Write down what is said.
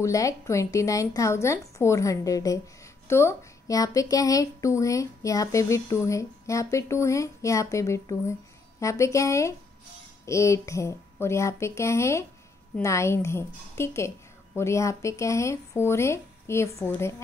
2,29,400 है। तो यहाँ पे क्या है, 2 है, यहाँ पे भी 2 है, यहाँ पे 2 है, यहाँ पे भी 2 है, यहाँ पे क्या है, 8 है और यहाँ पे क्या है, 9 है, ठीक है। और यहाँ पे क्या है, 4 है, ये 4 है।